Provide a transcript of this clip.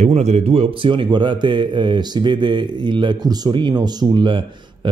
È una delle due opzioni, guardate, si vede il cursorino sul